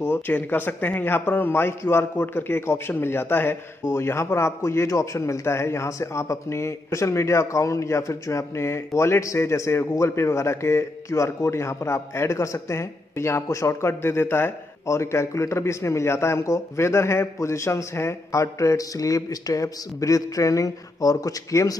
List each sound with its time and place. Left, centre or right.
0.0 s a man's voice: left